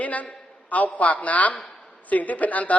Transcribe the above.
นั้นเอาขวากหนามสิ่งที่เป็นอันต